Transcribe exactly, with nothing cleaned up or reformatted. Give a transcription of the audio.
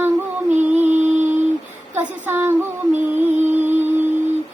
सांगू मी, कसे सांगू मी.